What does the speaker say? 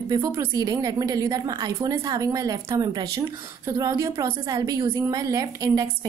Before proceeding, let me tell you that my iPhone is having my left thumb impression. So throughout the process, I'll be using my left index finger.